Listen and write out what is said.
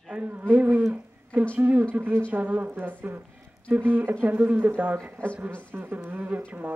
And may we continue to be a channel of blessing, to be a candle in the dark as we receive a new year tomorrow.